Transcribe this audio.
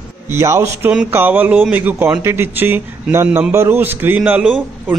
ಯಾವ స్టోన్ కావాలో మీకు కాంటాక్ట్ ఇచ్చి నా నంబరు స్క్రీనాలో.